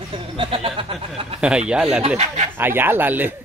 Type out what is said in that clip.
Allá la le. Allá la le.